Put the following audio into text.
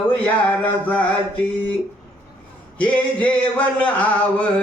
या रसाची, हे जेवण.